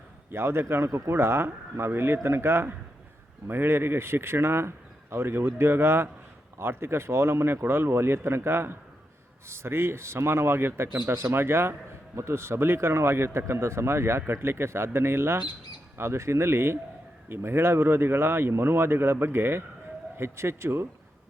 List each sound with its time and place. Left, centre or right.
0.3 s speech: right